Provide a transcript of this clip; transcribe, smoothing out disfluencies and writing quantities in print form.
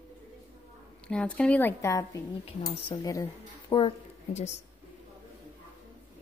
Now it's going to be like that, but you can also get a fork and just.